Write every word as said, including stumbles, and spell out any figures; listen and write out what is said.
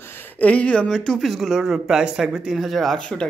এই two পিসগুলোর price থাকবে তিন হাজার আটশো টাকা।